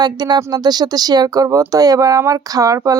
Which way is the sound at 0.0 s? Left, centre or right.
Right.